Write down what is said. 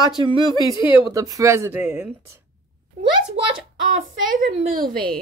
Watching movies here with the president. Let's watch our favorite movie.